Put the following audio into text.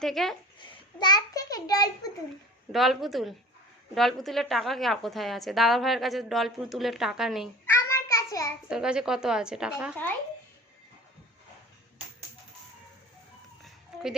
থেকে? দাঁত থেকে ডল পুতুল। ডল পুতুল। ডল পুতুলের টাকা কোথায় আছে? দাদা ভাইয়ের কাছে ডল পুতুলের টাকা নেই। আমার কাছে আছে। তোর কাছে কত আছে টাকা? দেখাই। কই?